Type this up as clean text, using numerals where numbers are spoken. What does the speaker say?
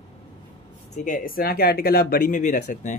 ठीक है, इस तरह के आर्टिकल आप बड़ी में भी रख सकते हैं।